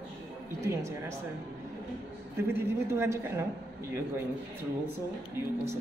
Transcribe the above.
Itu yang saya rasa. Tiba-tiba Tuhan cakap, "No, you're going through also, you also."